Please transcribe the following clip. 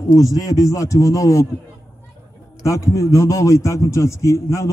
U ždrijeb izvlačimo novi takmičarski.